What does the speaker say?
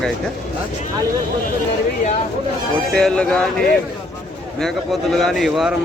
అయితే పొట్టేళ్ళు కానీ మేకపోతులు కానీ ఈ వారం.